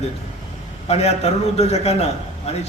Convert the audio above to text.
देतो आणि या तरुण उद्योजकांना आणि.